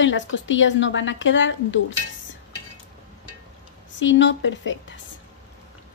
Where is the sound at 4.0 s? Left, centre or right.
Left.